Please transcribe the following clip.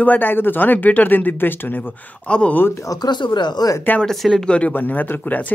त्योबाट आएको त झनै better than the best हुने भयो। अब हो, क्रस ओभर त्यहाँबाट सेलेक्ट गर्यो भन्ने मात्र कुरा चाहिँ।